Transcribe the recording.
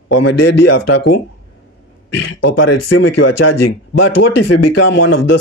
Wamededi after ku operate simu ikiwa charging. But what if you become one of those?